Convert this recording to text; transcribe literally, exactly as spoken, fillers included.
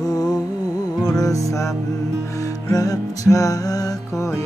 รศัพท์ รับช้าก็